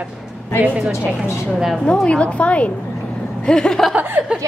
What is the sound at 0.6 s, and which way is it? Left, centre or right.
Speech, right.